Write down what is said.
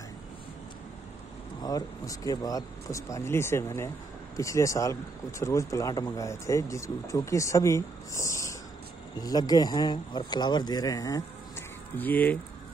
और उसके बाद पुष्पांजलि से मैंने पिछले साल कुछ रोज़ प्लांट मंगाए थे, जो कि सभी लगे हैं और फ्लावर दे रहे हैं। ये।